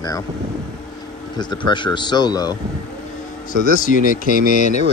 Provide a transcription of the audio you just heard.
Now, because the pressure is so low. So this unit came in, it